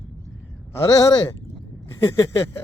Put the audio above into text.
હરે હરે.